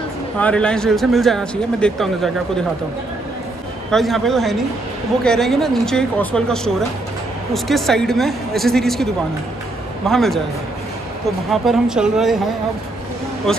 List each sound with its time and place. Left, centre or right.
0.4 s speech: centre
3.9 s speech: centre
11.5 s speech: centre